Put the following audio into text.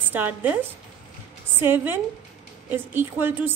Start this. 7 is equal to